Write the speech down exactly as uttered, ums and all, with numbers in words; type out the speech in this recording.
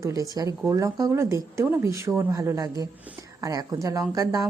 তুলেছি। আর এই গোল লঙ্কাগুলো দেখতেও না ভীষণ ভালো লাগে। আর এখন যা লঙ্কার দাম।